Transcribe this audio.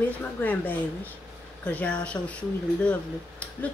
Miss my grandbabies, because y'all so sweet and lovely. Look.